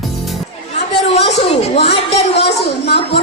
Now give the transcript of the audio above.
నా పేరు వాసు, వార్డెన్ వాసు. నా.